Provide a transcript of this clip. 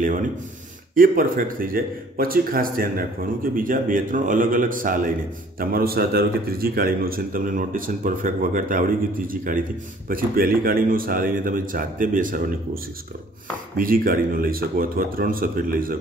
લેવાની. એ પરફેક્ટ થઈ જાય પછી ખાસ ધ્યાન રાખવાનું કે બીજા બે ત્રણ અલગ અલગ સા લઈને, તમારો સા ધારો કે ત્રીજી કાળીનો છે અને તમને નોટેશન પરફેક્ટ વગાડતા આવડી ગયું ત્રીજી કાળીથી, પછી પહેલી કાળીનો સા લઈને તમે જાતે બેસાડવાની કોશિશ કરો. બીજી કાળીનો લઈ શકો અથવા ત્રણ સફેદ લઈ શકો.